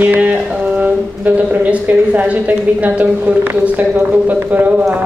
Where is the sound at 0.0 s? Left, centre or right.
Right.